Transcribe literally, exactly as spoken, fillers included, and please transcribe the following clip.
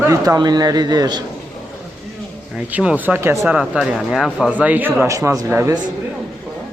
Vitaminleridir. Yani kim olsa keser atar yani. En fazla hiç uğraşmaz bile biz.